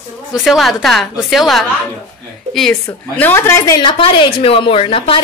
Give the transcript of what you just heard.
Do seu lado, tá? Do seu lado. Isso. Não atrás dele, na parede, meu amor. Na parede.